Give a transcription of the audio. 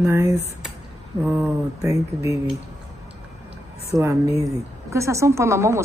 Nice. Oh, thank you, baby. So amazing. Because at some point, my mom was